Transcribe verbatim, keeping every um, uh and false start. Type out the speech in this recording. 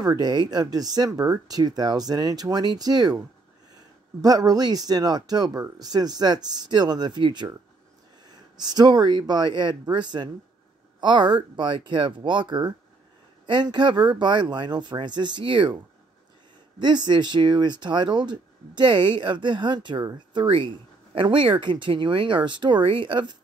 Date of December two thousand twenty-two, but released in October, since that's still in the future. Story by Ed Brisson, art by Kev Walker, and cover by Leinil Francis Yu. This issue is titled Day of the Hunter three, and we are continuing our story of